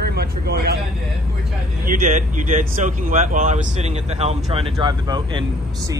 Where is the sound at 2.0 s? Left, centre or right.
Right.